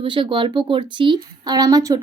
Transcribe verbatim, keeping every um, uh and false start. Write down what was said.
বসে গল্প করছি। আর আমার ছোট।